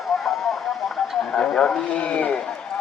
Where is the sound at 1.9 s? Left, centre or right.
Left.